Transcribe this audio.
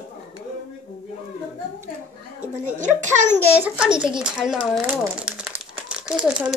이번엔 이렇게 하는 게 색깔이 되게 잘 나와요. 그래서 저는.